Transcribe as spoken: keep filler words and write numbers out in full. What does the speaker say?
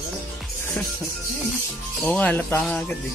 Oo nga, halata nga agad eh.